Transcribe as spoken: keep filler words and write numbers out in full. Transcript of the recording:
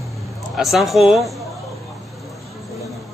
اصلا خب.